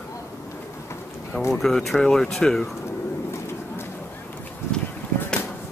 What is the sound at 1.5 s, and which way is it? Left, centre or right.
Speech, centre.